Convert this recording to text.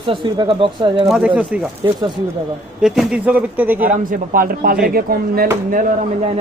180 रुपए का बॉक्स आ जाएगा। 180 का। 180 रुपए का। ये 300-300 का बिकते देखिए आराम से। पार्लर के कॉम नेल वगैरह मिल जाए।